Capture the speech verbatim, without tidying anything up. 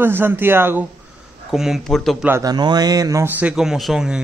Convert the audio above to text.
En Santiago como en Puerto Plata. No es, no sé cómo son en